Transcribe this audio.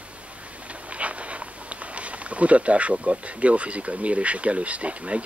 A kutatásokat geofizikai mérések előzték meg.